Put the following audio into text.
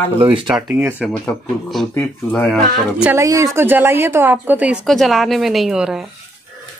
मतलब स्टार्टिंग से मतलब पुरखौती चूल्हा यहाँ पर अभी। चलाइए इसको, जलाइए तो आपको तो इसको जलाने में नहीं हो रहा है।